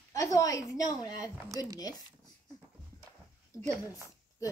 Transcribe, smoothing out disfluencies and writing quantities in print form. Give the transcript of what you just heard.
Otherwise known as goodness. Because it's good.